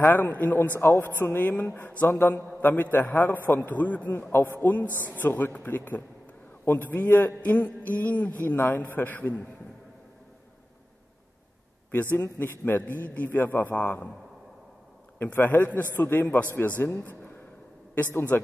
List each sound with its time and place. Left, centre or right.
0.1 s a man's voice: left
0.7 s a man's voice: left
11.9 s a man's voice: left
15.3 s a man's voice: left
18.3 s a man's voice: left